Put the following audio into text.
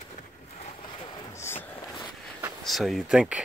So you'd think